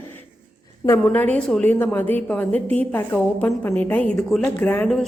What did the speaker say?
நான் முன்னாடியே சொல்லியிருந்த மாதிரி இப்போ வந்து டீ பேக்கை ஓப்பன் பண்ணிட்டேன். இதுக்குள்ளே கிரானுவல்.